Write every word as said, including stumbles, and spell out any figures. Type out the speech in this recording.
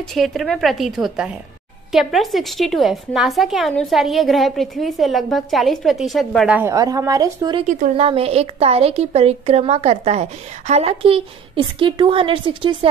क्षेत्र में प्रतीत होता है। Kepler sixty two F NASA के अनुसार यह ग्रह पृथ्वी से लगभग चालीस प्रतिशत बड़ा है और हमारे सूर्य की तुलना में एक तारे की परिक्रमा करता है। हालांकि इसकी दो सौ।